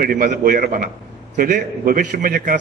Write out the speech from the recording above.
Meçir mazé boiyaré bana. Tóile boibar somot ekkán.